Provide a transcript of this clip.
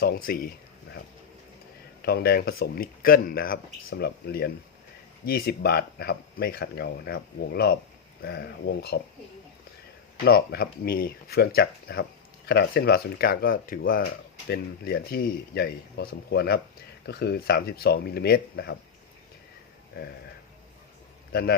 สองสีนะครับ ทองแดงผสมนิกเกิลนะครับสำหรับเหรียญ 20 บาทนะครับ ไม่ขัดเงานะครับ วงรอบ วงขอบ นอกนะครับ มีเฟืองจักรนะครับ ขนาดเส้นผ่าศูนย์กลางก็ถือว่าเป็นเหรียญที่ใหญ่พอสมควรนะครับ ก็คือ 32มิลลิเมตรนะครับ ด้านหน้า